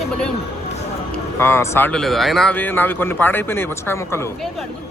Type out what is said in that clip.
Salt లేదు. అయినా అవి నావి కొన్ని పాడైపోయినాయి పుచ్చకాయ ముక్కలు.